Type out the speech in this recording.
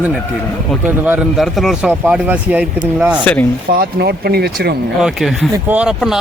நெட்டிடுவோம். இப்போ இது வேறு இந்த இடத்துல ஒரு பாடுவாசி ஆயிருக்குதுங்களா? சரிங்க. பார்த்து நோட் பண்ணி வச்சிருவோங்க. ஓகே. நீ போகிறப்ப.